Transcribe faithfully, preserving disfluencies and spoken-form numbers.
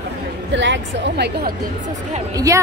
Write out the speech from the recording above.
The legs, oh my god, it's so scary. Yeah.